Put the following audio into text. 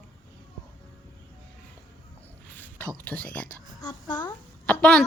더 세게 하자. 아빠? 아빠는.